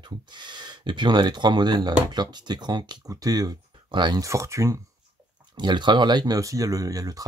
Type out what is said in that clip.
Tout. Et puis on a les trois modèles là, avec leur petit écran qui coûtait voilà, une fortune. Il y a le Traver Lite, mais aussi il y a le.